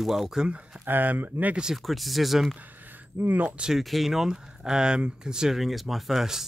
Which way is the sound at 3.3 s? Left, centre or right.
Right.